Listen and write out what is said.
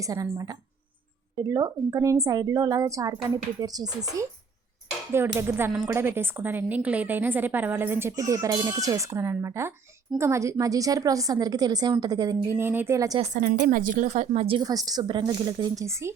చేశాను అనమాట. సైడ్లో ఇంకా నేను సైడ్లో అలా చారుకాని ప్రిపేర్ చేసేసి దేవుడి దగ్గర దండం కూడా పెట్టేసుకున్నానండి. ఇంకా లేట్ అయినా సరే పర్వాలేదని చెప్పి దీపారాధన అయితే చేసుకున్నాను అనమాట. ఇంకా మజ్జిగ చారు ప్రాసెస్ అందరికీ తెలిసే ఉంటుంది కదండి. నేనైతే ఎలా చేస్తానంటే మజ్జిగ ఫస్ట్ శుభ్రంగా గిలకరించేసి.